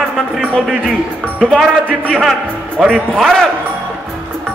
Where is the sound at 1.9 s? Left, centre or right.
Centre.